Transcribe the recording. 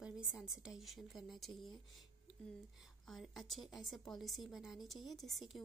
पर भी सेंसिटाइजेशन करना चाहिए और अच्छे ऐसे पॉलिसी बनानी चाहिए जिससे कि।